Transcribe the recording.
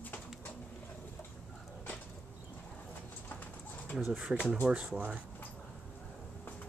There's a freaking horsefly.